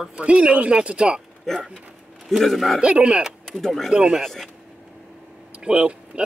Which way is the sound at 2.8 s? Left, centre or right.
Centre.